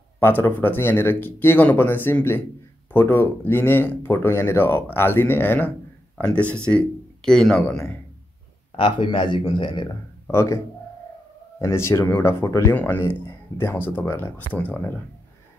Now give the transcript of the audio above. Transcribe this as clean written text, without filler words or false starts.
पाँचवटा फोटो चाहिँ यहाँनिर के गर्नु पर्दैन, सिम्पली फोटो लिने, फोटो यहाँनिर हालिदिने हैन। अनि त्यसपछि केही नगर्ने, आफै म्याजिक हुन्छ यहाँनिर। ओके, यहाँनिर छिरौँ, एउटा फोटो लिउँ अनि देखाउँछु तपाईँहरूलाई कस्तो हुन्छ भनेर।